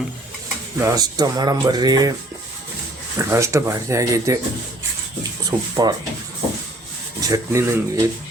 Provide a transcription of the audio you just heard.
ನಾಷ್ಟ ಮಾಡಮ್ ಬರ್ರಿ. ನಾಷ್ಟ ಭಾರಿ ಆಗೈತೆ, ಸೂಪರ್. ಚಟ್ನಿ ನಂಗೆ.